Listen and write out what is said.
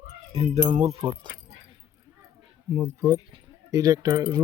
মূল পথ, এটা একটা।